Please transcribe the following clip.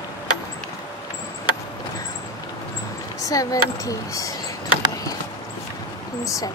70s. Tutaj. In.